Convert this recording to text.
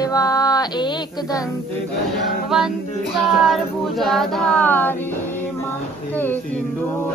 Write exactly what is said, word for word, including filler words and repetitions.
देवा एक दंत वंत चार भुजाधारी, माथे सिंदूर।